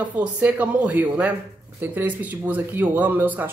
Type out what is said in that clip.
Fonseca morreu, né? Tem três pitbulls aqui, eu amo meus cachorros.